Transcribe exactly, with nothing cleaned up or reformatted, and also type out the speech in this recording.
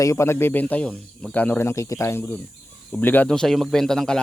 Sa'yo pa nagbebenta yon. Magkano rin ang kikitain mo dun? Obligado sa iyo magbenta ng kalakal.